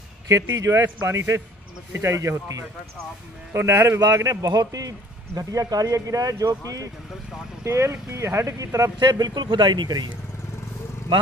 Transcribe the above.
खेती जो है इस पानी से सिंचाई जो होती है। तो नहर विभाग ने बहुत ही घटिया कार्य किया है, जो कि टेल की हेड की तरफ से बिल्कुल खुदाई नहीं करी है।